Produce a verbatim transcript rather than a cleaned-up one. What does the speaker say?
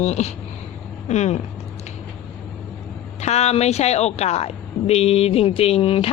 อืม ถ้าไม่ใช่โอกาสดีจริงๆ